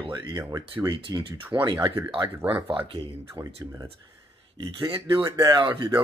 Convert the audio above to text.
You know, at 2:18, 2:20, I could run a 5K in 22 minutes. You can't do it now if you don't.